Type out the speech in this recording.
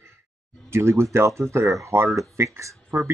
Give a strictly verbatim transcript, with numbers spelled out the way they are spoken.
Dealing with deltas that are harder to fix for a